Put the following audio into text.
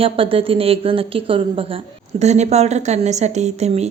या पद्धतीने एकदा नक्की करून बघा. धने पावडर करण्यासाठी इथे मी